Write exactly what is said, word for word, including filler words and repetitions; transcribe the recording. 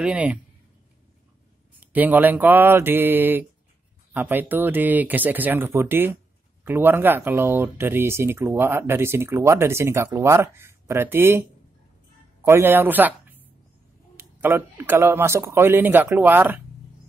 Ini diengkol-engkol, di apa itu, digesek-gesekkan ke bodi, keluar nggak? Kalau dari sini keluar, dari sini keluar, dari sini nggak keluar, berarti koilnya yang rusak. Kalau kalau masuk ke koil ini nggak keluar,